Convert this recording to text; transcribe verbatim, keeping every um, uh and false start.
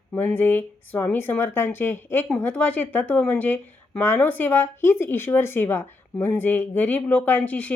म्हणजे स्वामी समर्थांचे एक महत्त्वाचे तत्व म्हणजे मानवसेवा हीच ईश्वर सेवा. म्हणजे गरीब लोकांची.